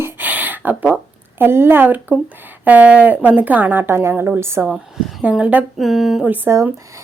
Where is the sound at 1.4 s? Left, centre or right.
Right.